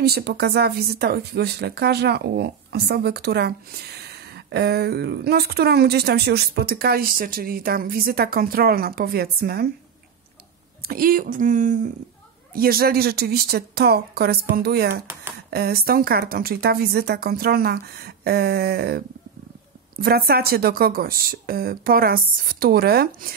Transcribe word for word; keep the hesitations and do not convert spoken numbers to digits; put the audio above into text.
Mi się pokazała wizyta u jakiegoś lekarza, u osoby, która, no, z którą gdzieś tam się już spotykaliście, czyli tam wizyta kontrolna, powiedzmy. I jeżeli rzeczywiście to koresponduje z tą kartą, czyli ta wizyta kontrolna, wracacie do kogoś po raz wtóry.